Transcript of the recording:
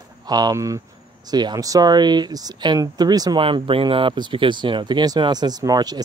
So yeah, I'm sorry. And the reason why I'm bringing that up is because, you know, the game's been out since March.